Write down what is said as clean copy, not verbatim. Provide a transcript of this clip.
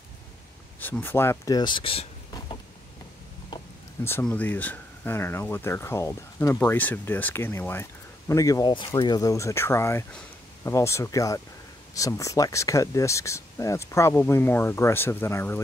Some flap discs, and some of these, I don't know what they're called, an abrasive disc anyway. I'm going to give all three of those a try. I've also got some Flexcut discs. That's probably more aggressive than I really